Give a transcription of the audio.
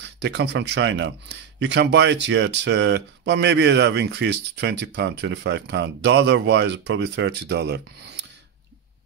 They come from China. You can buy it yet, but maybe it have increased £20, £25. Dollar-wise, probably $30.